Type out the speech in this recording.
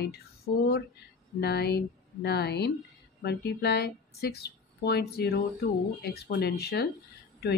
499 multiply 6.02 exponential.